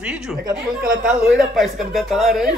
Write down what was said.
Vídeo? É que ela tá falando que ela tá loira, parça. O cabelo dela tá laranja.